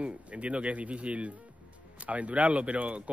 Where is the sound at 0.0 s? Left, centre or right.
Right.